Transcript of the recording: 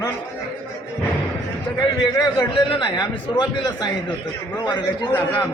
म्हणून इथं काही वेगळं घडलेलं नाही. आम्ही सुरुवातीला सांगितलं होतं की बाबा वर्गाची जागा.